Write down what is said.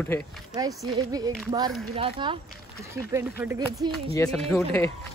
Guys ये भी एक बार गिरा था, इसकी पेट फट गई थी। ये सब झूठ है।